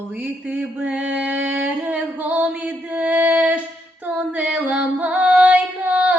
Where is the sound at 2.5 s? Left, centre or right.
Right.